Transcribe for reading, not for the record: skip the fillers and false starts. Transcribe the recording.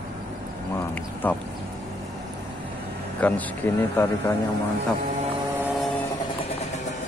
Mantap. Ikan segini tarikannya mantap.